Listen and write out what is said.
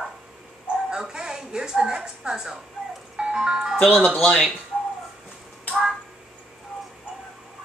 Okay, here's the next puzzle. Fill in the blank.